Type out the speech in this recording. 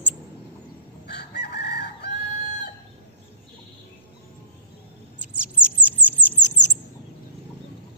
(no speech)